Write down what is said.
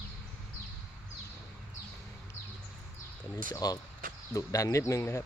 ตอนนี้จะออกดุดันนิดนึงนะครับ